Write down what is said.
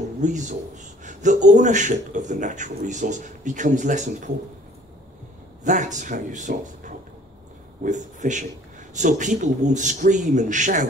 Resource. The ownership of the natural resource becomes less important. That's how you solve the problem with fishing. So people won't scream and shout.